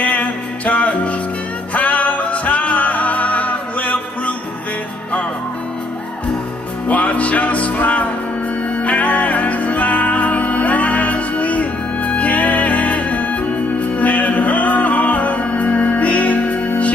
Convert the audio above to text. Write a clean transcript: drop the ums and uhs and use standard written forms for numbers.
Can't touch how time will prove it all. Watch us fly as loud as we can. Let her heart be.